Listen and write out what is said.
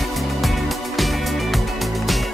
(no speech)